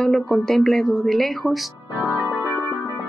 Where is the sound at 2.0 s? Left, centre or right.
Left.